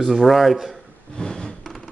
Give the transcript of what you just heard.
Write.